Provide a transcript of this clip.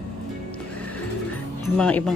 Yung mga ibang